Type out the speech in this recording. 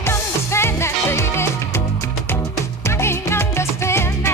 Understand that, baby. I can't understand.